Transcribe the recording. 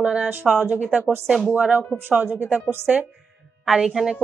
ওনারা সহযোগিতা করছে, বুয়ারাও খুব সহযোগিতা করছে। আর এখানে।